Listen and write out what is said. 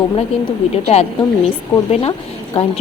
তোমরা কিন্তু ভিডিওটা একদম মিস করবে না।